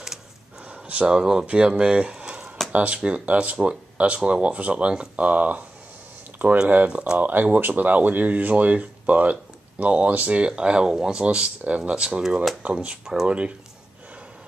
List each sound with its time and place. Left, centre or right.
0.7 s speech: right
6.9 s speech: right